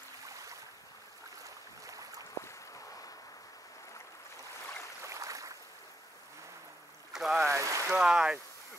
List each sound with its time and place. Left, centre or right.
0.3 s boat: right
5.0 s a sound: right
7.1 s boat: centre
7.4 s boat: right
7.9 s speech: centre